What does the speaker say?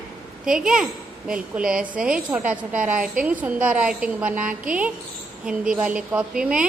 ठीक है, बिल्कुल ऐसे ही छोटा छोटा राइटिंग, सुंदर राइटिंग बना के हिंदी वाली कॉपी में।